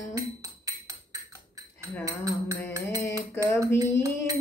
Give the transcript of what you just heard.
राम कभी।